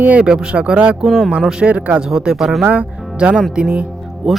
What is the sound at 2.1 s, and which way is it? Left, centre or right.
Speech, right.